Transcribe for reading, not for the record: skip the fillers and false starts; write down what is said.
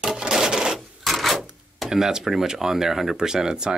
And that's pretty much on there 100% of the time.